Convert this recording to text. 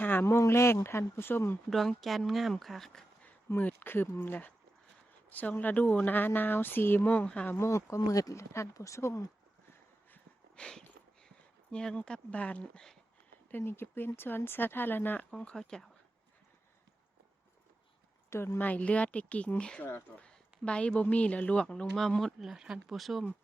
5 โมงแลงท่านผู้ชม ดวงจันทร์งามคัก มืดครึ้มละ ช่วงฤดูหน้าหนาว 4 โมง 5 โมงก็มืดแล้วท่านผู้ชม ย่างกลับบ้าน ตอนนี้จะเป็นสวนสาธารณะของเขาเจ้า ต้นไม้เหลือแต่กิ่ง ใบบ่มีแล้ว ร่วงลงมาหมดแล้วท่านผู้ชม